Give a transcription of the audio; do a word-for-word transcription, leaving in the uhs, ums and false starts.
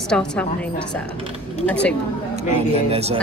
Start our main dessert and soup. And then there's a